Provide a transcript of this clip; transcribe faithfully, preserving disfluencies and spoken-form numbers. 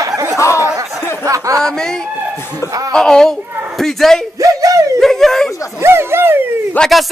You know what I mean? Uh-oh, P J. Yeah, yeah, yeah, yeah, yeah, yeah. Like I said.